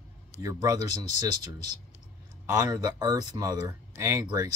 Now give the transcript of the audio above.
Your brothers and sisters. Honor the Earth Mother and Great.